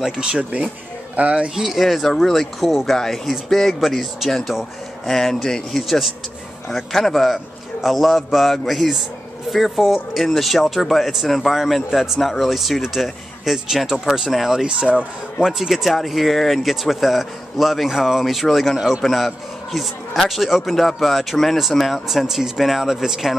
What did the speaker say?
Like he should be. He is a really cool guy. He's big, but he's gentle, and he's just kind of a love bug. He's fearful in the shelter, but it's an environment that's not really suited to his gentle personality. So once he gets out of here and gets with a loving home, he's really going to open up. He's actually opened up a tremendous amount since he's been out of his kennel.